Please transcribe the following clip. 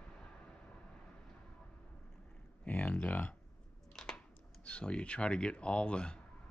And so you try to get all the